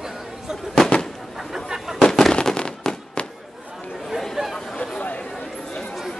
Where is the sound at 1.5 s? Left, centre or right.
Centre.